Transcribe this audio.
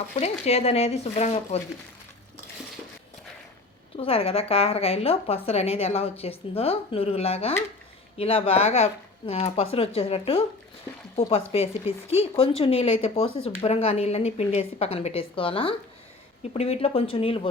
అప్పుడే చేదు అనేది శుభ్రంగా పోద్ది. చూసారు కదా కాకరకాయల్లో పసరు అనేది ఎలా వచ్చేస్తుందో నురుగులాగా. ఇలా బాగా పసరు వచ్చేటట్టు ఉప్పు పసుపు వేసి పిసికి కొంచెం నీళ్ళు అయితే పోసి శుభ్రంగా నీళ్ళన్నీ పిండేసి పక్కన పెట్టేసుకోవాలా. ఇప్పుడు వీటిలో కొంచెం నీళ్ళు.